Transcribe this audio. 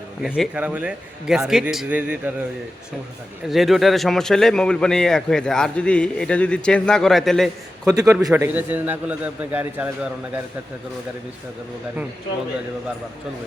মানে খারাপ হলে গ্যাসকিট? রেডিয়েটারের সমস্যা থাকে। রেডিয়েটারের সমস্যা হলে মোবিল পানি এক হয়ে যায়। আর যদি এটা যদি চেঞ্জ না করায় তাহলে ক্ষতিকর বিষয়টা কি? এটা চেঞ্জ না করলে তো আপনি গাড়ি চালাতে পারবেন না, গাড়ি থাকতে করবো, গাড়ি মিসফায়ার করবো, গাড়ি বন্ধ হয়ে যাবে, বারবার চলবে।